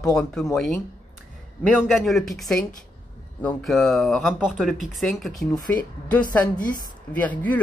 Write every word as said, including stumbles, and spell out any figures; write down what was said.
Un peu moyen. Mais on gagne le pick cinq. Donc, euh, remporte le pick cinq qui nous fait deux cent dix virgule.